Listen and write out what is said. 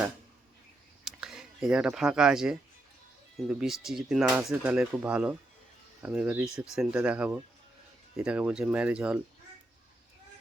এই জায়গাটা ফাঁকা আছে, কিন্তু বৃষ্টি যদি না আসে তাহলে খুব ভালো। আমি এবার রিসেপশনটা দেখাবো, যেটাকে বলছে ম্যারেজ হল।